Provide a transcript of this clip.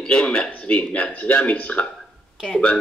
נקראים המעצבים, מעצבי המשחק. כן.